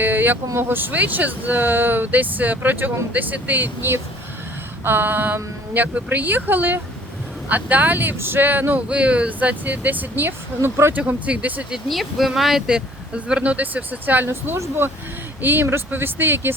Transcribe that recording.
Якомога швидше, десь протягом 10 днів, як ви приїхали. А далі вже, ну, ви за ці 10 днів, ну, протягом цих 10 днів ви маєте звернутися в соціальну службу і їм розповісти, які